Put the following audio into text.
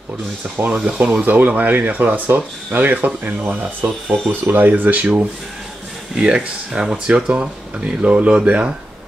עוד לא ניצחון, עוד ניצחון, אולטרה אולה, מה ירין יכול לעשות? מה ירין יכול? אין לו מה לעשות, פוקוס, אולי איזשהו EX היה מוציא אותו, אני לא יודע.